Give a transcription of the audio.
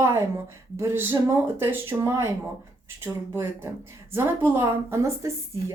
Бережемо те, що маємо, що робити. З вами була Анастасія.